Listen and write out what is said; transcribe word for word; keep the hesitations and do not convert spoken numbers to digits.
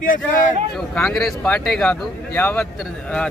So Congress party కాదు, యావత్.